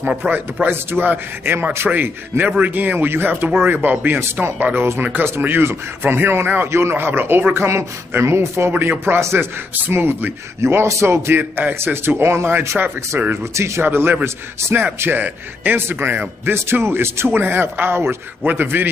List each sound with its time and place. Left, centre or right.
0.0 s a man's voice: centre
0.3 s a man's voice: right